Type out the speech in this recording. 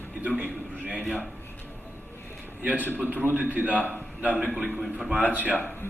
I drugih udruženja. Ja ću se potruditi da dam nekoliko informacija.